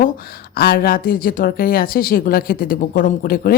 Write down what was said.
আর রাতের যে তরকারি আছে সেগুলো খেতে দেবো গরম করে করে।